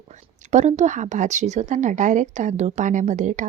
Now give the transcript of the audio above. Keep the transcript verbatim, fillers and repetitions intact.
परंतु हा भात शिजवताना डायरेक्ट तांदूळ पाण्यामध्ये टाक.